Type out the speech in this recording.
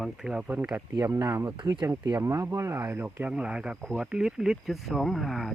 บางเทื่อเพิ่นก็เตรียมน้ำก็คือจังเตรียมมาบ่หลายดอกอย่างหลายก็ขวดลิตรลิตรจุด25